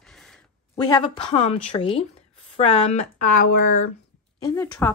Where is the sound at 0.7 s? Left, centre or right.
Centre; by 3.8 s left.